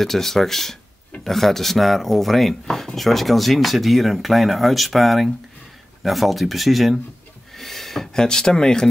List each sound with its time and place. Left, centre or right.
0.0 s speech: centre
7.5 s a sound: centre
8.1 s speech: centre